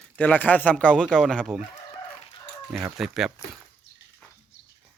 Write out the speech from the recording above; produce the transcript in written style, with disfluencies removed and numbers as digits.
แต่ราคาซ้ำเก่าคือเก่านะครับผม นี่ครับใส่แป๊บ